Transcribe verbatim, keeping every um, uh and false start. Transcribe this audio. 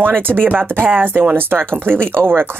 Want it to be about the past. They want to start completely over, a clean